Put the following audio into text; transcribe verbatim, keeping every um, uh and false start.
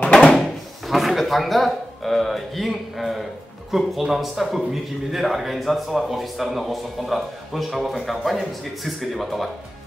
Мынау қазіргі таңда ә, ең ә, көп қолданыста, көп мекемелер, организациялар офистарына осыны қондырады. Бұны шығарып отырған компания бізге Cisco деп аталады.